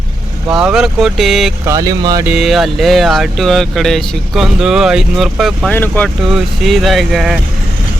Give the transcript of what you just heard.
ಬಾಗಲಕೋಟೆ ಖಾಲಿ ಮಾಡಿ ಅಲ್ಲೇ RTO ಕಡೆ ಸಿಕ್ಕೊಂಡು 500 ರೂಪಾಯಿ ಫೈನ್ ಕೊಟ್ಟು ಸೀದಾ ಈಗ.